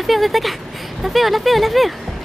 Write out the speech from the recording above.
Veo desde acá. La veo, la veo, la veo.